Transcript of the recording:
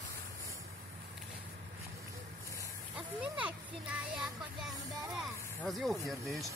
Ezt minek csinálják az emberek? Ez jó kérdés.